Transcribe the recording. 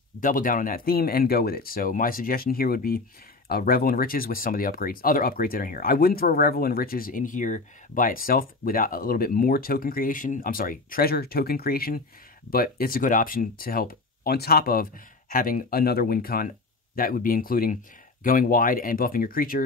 Double down on that theme and go with it. So my suggestion here would be Revel in Riches with some of the upgrades, other upgrades that are here. I wouldn't throw Revel in Riches in here by itself without a little bit more token creation. I'm sorry, treasure token creation, but it's a good option to help on top of having another WinCon that would be including going wide and buffing your creatures.